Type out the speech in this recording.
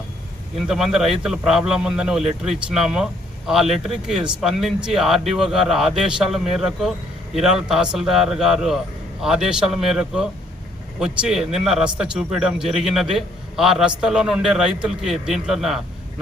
ఇంతమంది రైతుల ప్రాబ్లం ఉందని ఓ లెటర్ ఇచ్చినాము. ఆ లెటర్కి స్పందించి ఆర్డీఓ గారు ఆదేశాల మేరకు, ఇరాల తహసీల్దార్ గారు ఆదేశాల మేరకు వచ్చి నిన్న రస్తా చూపించడం జరిగినది. ఆ రస్తాలో ఉండే రైతులకి దీంట్లో